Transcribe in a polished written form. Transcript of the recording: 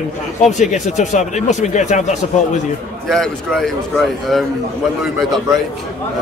Obviously, it gets a tough side, but it must have been great to have that support with you. Yeah, it was great. It was great. When Louis made that break,